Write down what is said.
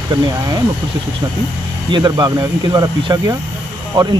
करने आए हैं, मुखबिर से सूचना थी, ये इधर भागने आए, इनके द्वारा पीछा किया और इन।